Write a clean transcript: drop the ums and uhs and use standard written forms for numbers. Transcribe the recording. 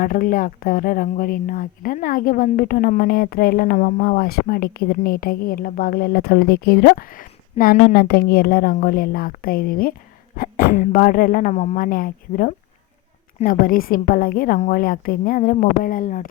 ಬಾರ್ಡ್ರಲ್ಲೇ ಹಾಕ್ತವ್ರೆ, ರಂಗೋಲಿ ಇನ್ನೂ ಹಾಕಿಲ್ಲ. ಹಾಗೆ ಬಂದುಬಿಟ್ಟು ನಮ್ಮ ಮನೆ ಹತ್ರ ಎಲ್ಲ ನಮ್ಮಮ್ಮ ವಾಶ್ ಮಾಡಿಕ್ಕಿದ್ರು ನೀಟಾಗಿ, ಎಲ್ಲ ಬಾಗಿಲೆಲ್ಲ ತೊಳೆದಿಕ್ಕಿದ್ರು. ನಾನು ನನ್ನ ತಂಗಿ ಎಲ್ಲ ರಂಗೋಲಿ ಎಲ್ಲ ಹಾಕ್ತಾಯಿದ್ದೀವಿ. ಬಾರ್ಡ್ರೆಲ್ಲ ನಮ್ಮಮ್ಮನೇ ಹಾಕಿದ್ರು. ನಾವು ಬರೀ ಸಿಂಪಲ್ಲಾಗಿ ರಂಗೋಲಿ ಹಾಕ್ತಿದ್ನಿ. ಅಂದರೆ ಮೊಬೈಲಲ್ಲಿ.